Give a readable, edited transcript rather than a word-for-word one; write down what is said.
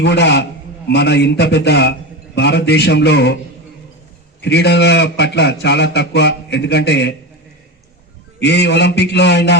కూడా మన ఇంత పెద్ద భారతదేశంలో క్రీడల పట్ల చాలా తక్కువ. ఎందుకంటే ఏ ఒలింపిక్ లో అయినా.